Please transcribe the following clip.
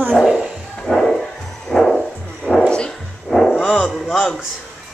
See? Oh, the lugs.